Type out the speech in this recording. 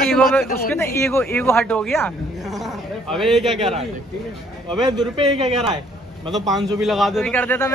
Ego में उसके ना ईगो हट हो गया। अबे ये क्या कह रहा है? अबे 2 रुपये ये क्या कह रहा है? मैं तो 500 भी लगा देता। कर देता।